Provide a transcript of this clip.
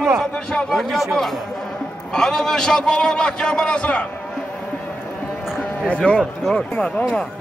Dilshod mahkam bo'l. Ana Dilshod polvon mahkam bo'lasan. Zo'r, zo'r. Omad, omad.